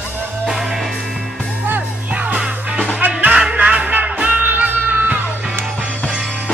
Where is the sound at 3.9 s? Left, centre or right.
Right.